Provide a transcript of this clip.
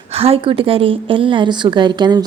Hi കൂട്ടുകാരെ, എല്ലാവരും സുഖമായിരിക്കാമെന്ന്.